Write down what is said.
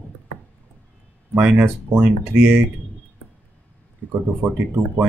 Minus 0.38 equal to 42.